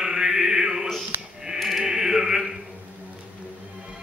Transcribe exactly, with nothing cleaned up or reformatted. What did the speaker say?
Riuscir.